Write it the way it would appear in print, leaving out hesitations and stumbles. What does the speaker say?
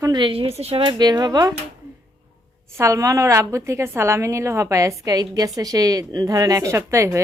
এখন রেডি হয়েছে সবাই, বের হব। সালমান ওর আব্বু থেকে সালামি নিল হপায়। আজকে ঈদ গেছে সেই ধরেন এক সপ্তাহ হয়ে।